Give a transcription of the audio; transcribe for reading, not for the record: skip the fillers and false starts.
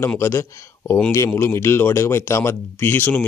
මොකද ඔවුන්ගේ මුළු මිඩල් ඕඩර් එකම ඉතාමත් බිහිසුණු.